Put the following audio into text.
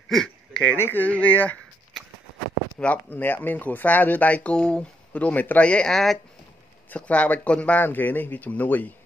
គ្រែនេះគឺវាសម្រាប់អ្នកមានគ្រួសារឬដៃគូរួមមេត្រីអីអាចសិក្សាក្បាច់គុណបានគ្រែនេះវាជំនួយ។